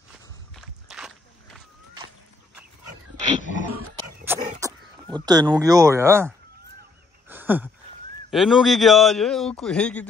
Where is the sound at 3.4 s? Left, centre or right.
Left.